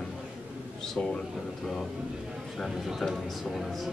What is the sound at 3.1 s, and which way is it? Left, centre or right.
Speech, centre.